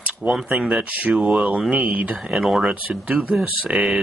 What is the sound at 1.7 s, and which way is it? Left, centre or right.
Speech, right.